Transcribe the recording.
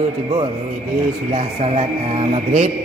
Tibo ini sudah salat maghrib.